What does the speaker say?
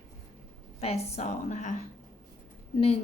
82นะคะ 1